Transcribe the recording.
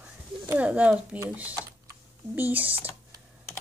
That was beast. Beast.